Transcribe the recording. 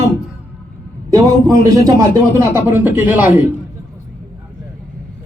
देवा फाउंडेशनच्या माध्यमातून आतापर्यंत केलेलं आहे.